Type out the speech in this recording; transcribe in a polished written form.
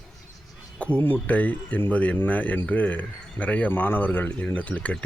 கூமுட்டை என்பது என்ன என்று நிறைய மாணவர்கள் என்னிடத்தில் கேட்டு.